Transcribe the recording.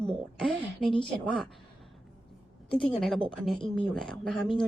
Mode ในนี้เขียนว่า จริงๆอะในระบบอันเนี้ยอิงมีอยู่แล้วนะคะ มีเงิน